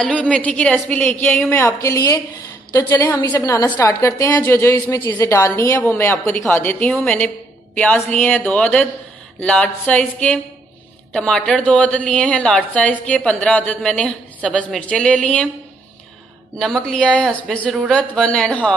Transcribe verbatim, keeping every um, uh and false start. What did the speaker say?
आलू मेथी की रेसिपी लेके आई हूँ मैं आपके लिए। तो चले हम इसे बनाना स्टार्ट करते हैं। जो जो इसमें चीज़ें डालनी है वो मैं आपको दिखा देती हूँ। मैंने प्याज लिए हैं दो अदद लार्ज साइज़ के, टमाटर दो अदद लिए हैं लार्ज साइज़ के, पंद्रह अदद मैंने सब्ज़ मिर्चें ले ली हैं, नमक लिया है हस्बे ज़रूरत, one and half.